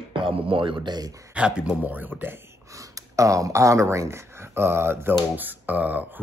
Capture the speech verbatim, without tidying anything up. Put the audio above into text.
Uh, Memorial Day. Happy Memorial Day. Um, honoring uh, those uh, who